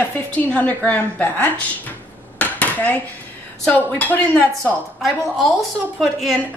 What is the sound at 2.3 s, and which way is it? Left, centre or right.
Dishes, left.